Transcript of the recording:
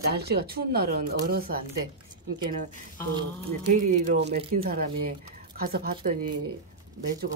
날씨가 추운 날은 얼어서 안 돼. 그러니까는 그 대리로 맡긴 사람이 가서 봤더니 메주가.